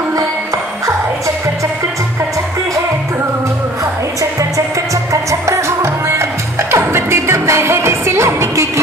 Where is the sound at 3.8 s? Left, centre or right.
Right.